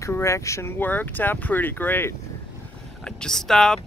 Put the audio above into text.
Correction worked out pretty great. I just stopped.